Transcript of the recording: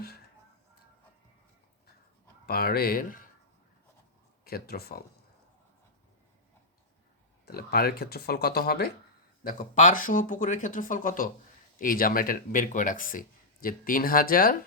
পাড়ের ক্ষেত্রফল। তাহলে পাড়ের ক্ষেত্রফল কত হবে? দেখো, পাড় সহ পুকুরের ক্ষেত্রফল কত? এই যে আমরা এটা বের করে রাখছি যে 3000।